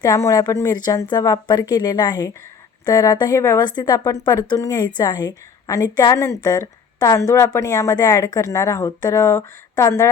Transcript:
त्यामुळे आपण मिरच्यांचा वापर केलेला आहे. तर आता हे व्यवस्थित आपण परतून घ्यायचं आहे आणि त्यानंतर तांदूळ आपण यामध्ये ॲड करणार आहोत. तर तांदळाला.